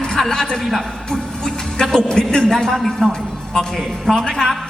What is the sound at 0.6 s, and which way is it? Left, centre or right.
A man's voice, centre.